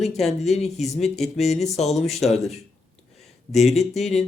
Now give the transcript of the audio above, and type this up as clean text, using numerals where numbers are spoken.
Kendilerine hizmet etmelerini sağlamışlardır. Devletlerinin.